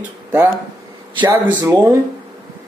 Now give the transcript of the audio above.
Tá? Thiago Slon.